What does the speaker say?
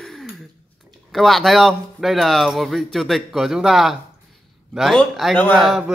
Các bạn thấy không? Đây là một vị chủ tịch của chúng ta. Đấy, anh vừa.